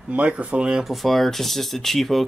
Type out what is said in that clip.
Microphone amplifier, just a cheapo